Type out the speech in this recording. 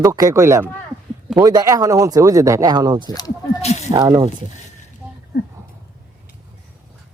দুঃখে কইলাম। ওই দেখ এখন শুনছে, ওই যে দেখেন এখন শুনছে, এখন শুনছে।